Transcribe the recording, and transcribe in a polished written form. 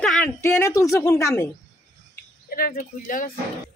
টেনে তুলছো কোন কামে? এটা যে খুললা গেছে।